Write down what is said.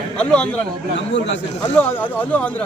ಅಲ್ಲೂ ಆಂಧ್ರ, ಅಲ್ಲೂ ಆಂಧ್ರ.